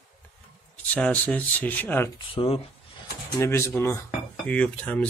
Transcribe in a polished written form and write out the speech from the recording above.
İçərisi çirk ərp tutub. İndi biz bunu yuyub təmizləyirik.